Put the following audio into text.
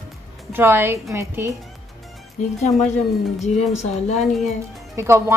Dry methi. 1 चम्मच जीरे मसाला नी है। We got